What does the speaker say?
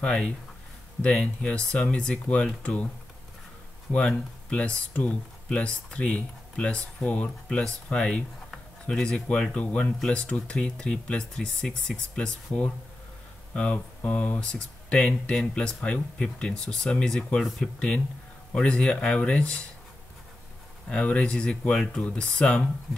5. Then here sum is equal to 1 plus 2 plus 3 plus 4 plus 5. So it is equal to 1 plus 2 3, 3 plus 3 6, 6 plus 4 6 10, 10 plus 5 15. So sum is equal to 15. What is here average? Average is equal to the sum.